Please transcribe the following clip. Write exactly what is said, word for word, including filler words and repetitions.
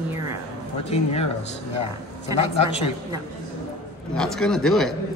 Euro. fourteen euros, yeah. So not, not cheap. No. That's gonna do it.